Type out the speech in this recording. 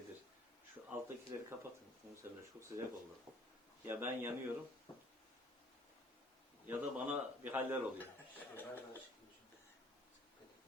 Şu alttakileri kapatın. Mesela çok sıcak oldu. Ya ben yanıyorum ya da bana bir haller oluyor. Şeyler de açık hocam.